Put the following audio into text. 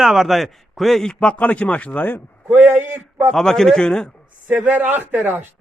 Var dayı. Köye ilk bakkalı kim açtı dayı? Köye ilk bakkalı Kabakini köyüne. Sefer Akder açtı.